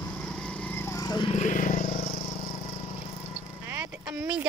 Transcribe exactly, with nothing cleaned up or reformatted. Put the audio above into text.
मैं ते अम्मी।